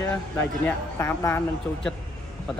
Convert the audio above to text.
ដែលជាអ្នកតាមដាននិងចូលចិត្ត។